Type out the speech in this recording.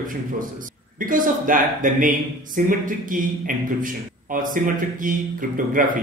Process. Because of that, the name symmetric key encryption or symmetric key cryptography.